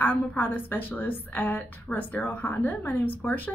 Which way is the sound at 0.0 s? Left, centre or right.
Left.